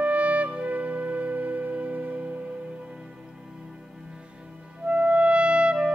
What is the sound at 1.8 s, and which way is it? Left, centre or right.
Music, right.